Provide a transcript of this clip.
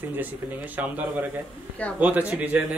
जैसी फीलिंग है, शानदार वर्क है, बहुत अच्छी डिजाइन है।